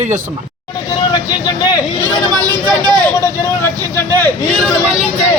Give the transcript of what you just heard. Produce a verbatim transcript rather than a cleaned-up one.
తెలియజేస్తున్నా. చెరువును రక్షించండి, చెరువును రక్షించండి.